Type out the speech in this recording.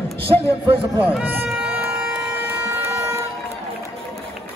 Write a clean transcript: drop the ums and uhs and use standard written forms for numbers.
Shelly-Ann Fraser-Pryce.